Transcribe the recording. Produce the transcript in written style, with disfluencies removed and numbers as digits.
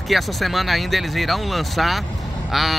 Que essa semana ainda eles irão lançar a